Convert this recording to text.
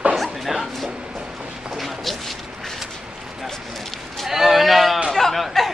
Spin out. Spin like this. Now spin out. Oh no, no.